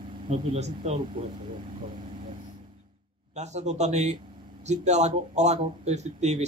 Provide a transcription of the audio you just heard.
No kyllä sitten on ollut puhetta jo. Tässä niin, sitten alkoi tietysti tiivis.